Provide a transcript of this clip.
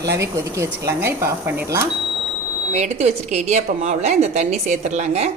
நல்லாவே கொதிக்க வச்சுக்கலாங்க. இப்போ ஆஃப் பண்ணிடலாம். நம்ம எடுத்து வச்சுருக்க இடியாப்ப மாவில் இந்த தண்ணி சேர்த்துடலாங்க.